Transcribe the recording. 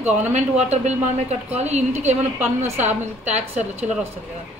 Government water bill మనమే కట్టుకోవాలి. ఇంటికి ఏమైనా పన్ను ట్యాక్స్ అట్లా చిల్లర వస్తుంది కదా.